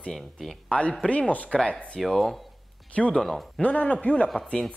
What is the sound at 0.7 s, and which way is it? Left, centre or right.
Speech, left.